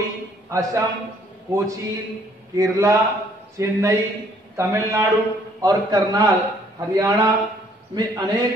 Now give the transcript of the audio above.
असम, कोचीन, केरला, चेन्नई, तमिलनाडु और करनाल, हरियाणा में अनेक।